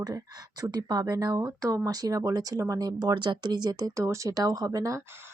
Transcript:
ছুটি পাবে না ও। তো মাসিরা বলেছিল মানে বরযাত্রী যেতে, তো সেটাও হবে না।